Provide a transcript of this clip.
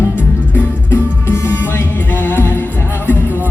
ไม่นานเจ้าก็